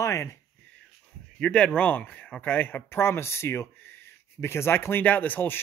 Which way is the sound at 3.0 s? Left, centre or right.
Left.